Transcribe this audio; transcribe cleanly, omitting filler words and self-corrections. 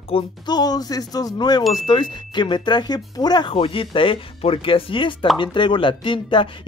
Con todos estos nuevos toys que me traje, pura joyita, porque así es, también traigo la tinta.